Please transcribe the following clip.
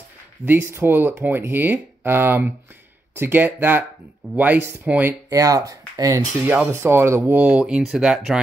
This toilet point here, to get that waste point out and to the other side of the wall into that drain.